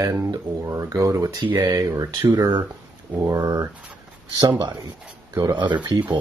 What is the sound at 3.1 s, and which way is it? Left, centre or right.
Speech, right.